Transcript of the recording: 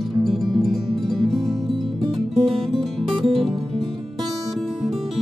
(no speech)